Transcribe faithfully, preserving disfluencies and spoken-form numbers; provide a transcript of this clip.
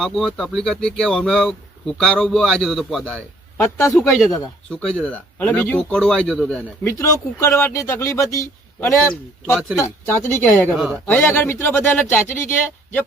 આમાં તકલીફ હતી કે અમને હુકારો બહુ આવી જતો હતો પોદાએ. પત્તા સુકાઈ જતા હતા. સુકાઈ જતા હતા. અને બીજું? કોકડો આવી જતો હતો એને. મિત્રો, કુકરવાટની તકલીફ હતી અને ચાચરી. પત્તા- ચાચડી કે અહીંયા આગળ બધા. અહીંયા આગળ મિત્રો બધા એને ચાચડી કે જે.